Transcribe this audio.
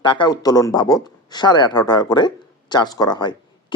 টাকা উত্তোলন বাবদ 18.5 টাকা করে চার্জ করা হয়।